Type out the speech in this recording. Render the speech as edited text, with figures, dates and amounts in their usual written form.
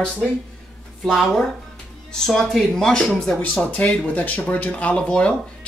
Parsley, flour, sauteed mushrooms that we sauteed with extra virgin olive oil.